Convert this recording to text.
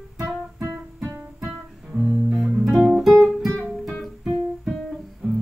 (no speech)